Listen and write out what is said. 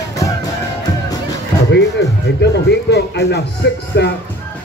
A ver, estamos viendo a la sexta.